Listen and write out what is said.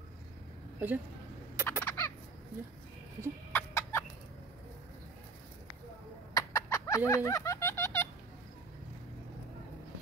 आजा आजा आजा आजा आजा।